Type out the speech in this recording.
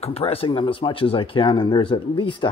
Compressing them as much as I can, and there's at least a